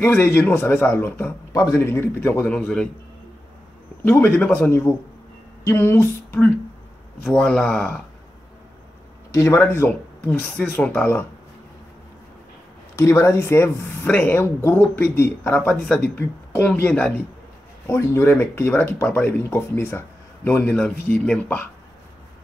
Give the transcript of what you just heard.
Que vous avez dit, nous on savait ça longtemps. Pas besoin de venir répéter encore dans nos oreilles. Ne vous mettez même pas son niveau. Il mousse plus. Voilà. Kedjevara dit, ils ont poussé son talent. Kedjevara dit, c'est un vrai, un gros PD. Arafat dit ça depuis combien d'années? On l'ignorait, mais Kedjevara qui ne parle pas, il est venu confirmer ça. Non, on ne l'enviait même pas.